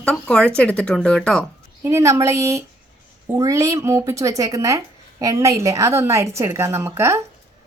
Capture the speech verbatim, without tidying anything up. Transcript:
മൊത്തം കുഴച്ചെടുത്തിട്ടുണ്ട് കേട്ടോ. ഇനി നമ്മൾ ഈ ഉള്ളി മൂപ്പിച്ച് വെച്ചേക്കുന്ന എണ്ണയില്ലേ, അതൊന്ന് അരിച്ചെടുക്കാം നമുക്ക്.